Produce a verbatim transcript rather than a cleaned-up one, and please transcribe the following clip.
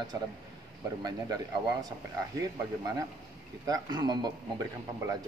Cara bermainnya dari awal sampai akhir, bagaimana kita memberikan pembelajaran.